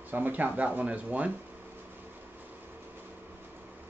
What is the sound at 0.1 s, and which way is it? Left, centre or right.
Speech, right.